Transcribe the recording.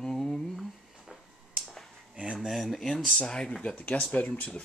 And then inside, we've got the guest bedroom to the